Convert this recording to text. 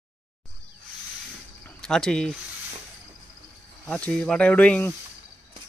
Archie, Archie, what are you doing?